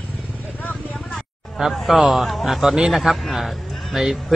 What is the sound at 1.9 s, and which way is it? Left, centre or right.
A man's voice, centre.